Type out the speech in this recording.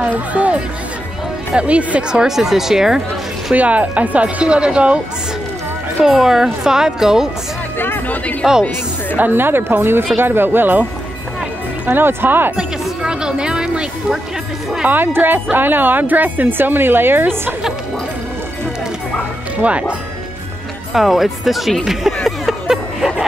5, 6. At least 6 horses this year. I saw 2 other goats, 4, 5 goats. Oh, another pony. We forgot about Willow. I know it's hot. It's like a struggle. Now I'm like working up a sweat. I'm dressed, I know, I'm dressed in so many layers. What? Oh, it's the sheep.